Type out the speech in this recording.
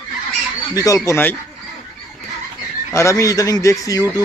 বিকল্প নাই। আর আমি ইদানিং দেখছি ইউটিউব।